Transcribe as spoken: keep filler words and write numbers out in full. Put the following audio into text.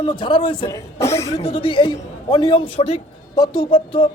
যারা রয়েছে তাদের বিরুদ্ধে যদি এই অনিয়ম সঠিক তথ্য উপাত্ত।